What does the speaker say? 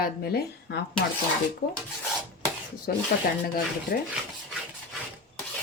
ಆದಮೇಲೆ ಆಫ್ ಮಾಡ್ಕೊಬೇಕು. ಸ್ವಲ್ಪ ತಣ್ಣಗಾಗ್ಬಿಟ್ರೆ.